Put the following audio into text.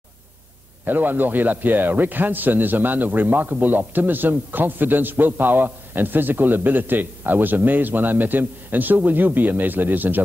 Hello, I'm Laurier Lapierre. Rick Hansen is a man of remarkable optimism, confidence, willpower, and physical ability. I was amazed when I met him, and so will you be amazed, ladies and gentlemen.